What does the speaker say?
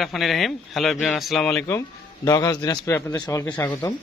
রহমানির রহিম। Hello everyone, আসসালামু আলাইকুম। ডগ হাউস দিনাজপুরে আপনাদের সকলকে স্বাগতম।